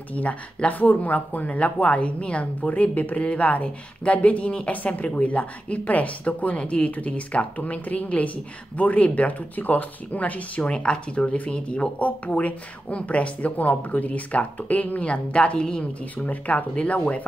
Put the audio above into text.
La formula con la quale il Milan vorrebbe prelevare Gabbiadini è sempre quella, il prestito con diritto di riscatto, mentre gli inglesi vorrebbero a tutti i costi una cessione a titolo definitivo oppure un prestito con obbligo di riscatto, e il Milan, dati i limiti sul mercato della UEFA,